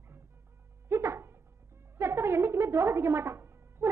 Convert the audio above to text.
சீதா, பெத்தவன் என்னைக்குமே துரோகம் செய்ய மாட்டான்.